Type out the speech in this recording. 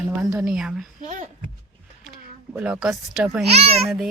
વાંધો નહીં આવે. બોલો કષ્ટભંજન.